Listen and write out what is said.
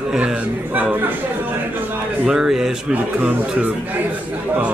And Larry asked me to come to